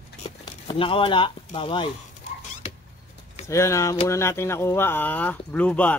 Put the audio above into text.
Pag nakawala, bye-bye. So yun, ang una nating nakuha, blue bar.